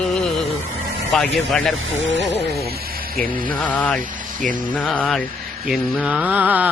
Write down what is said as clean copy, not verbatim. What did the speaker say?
பயிர் வளர்ப்போம் என்னால் என்னால் என்னால்.